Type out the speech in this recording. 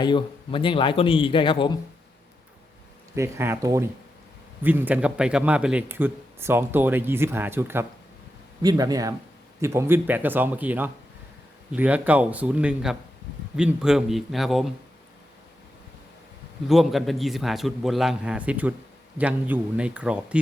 อยู่ มันยังหลายก็นี่อีกได้ครับผม เลข5โตวนี่ วิ่นกันกลับไปกลับมาเป็นเลขชุด2โตวได้25ชุดครับ วิ่นแบบนี้ครับที่ผมวิ่น8กับ2เมื่อกี้เนาะเหลือ901ครับ วิ่นเพิ่มอีกนะครับผม ร่วมกันเป็น 25 ชุดบนล่าง50ชุด ยังอยู่ในกรอบที่